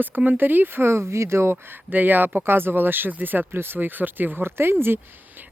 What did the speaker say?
З коментарів в відео, де я показувала 60 плюс своїх сортів гортензій.